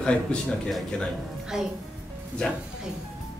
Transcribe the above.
回復しなきゃいけない。はい。じゃん。はい。